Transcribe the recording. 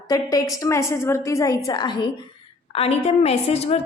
तर टेक्स्ट मेसेजवरती जायचं आहे आणि त्या मेसेजवर.